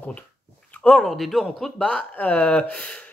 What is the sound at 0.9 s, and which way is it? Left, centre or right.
Speech, centre.